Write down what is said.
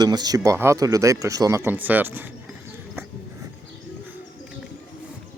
Дивимось, чи багато людей прийшло на концерт.